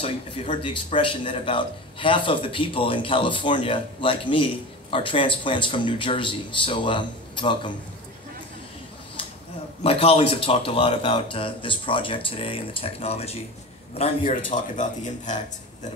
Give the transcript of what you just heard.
So if you heard the expression that about half of the people in California, like me, are transplants from New Jersey. So welcome. My colleagues have talked a lot about this project today and the technology, but I'm here to talk about the impact that a